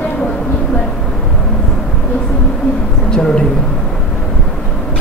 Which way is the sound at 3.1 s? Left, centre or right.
Centre.